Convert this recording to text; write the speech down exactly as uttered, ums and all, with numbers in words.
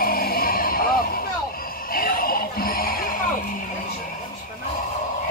Oh, wel. Hebben ze, hebben ze bij mij.